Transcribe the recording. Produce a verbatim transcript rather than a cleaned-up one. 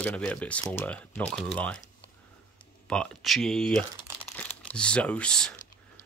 Going to be a bit smaller, not gonna lie. But G Zos.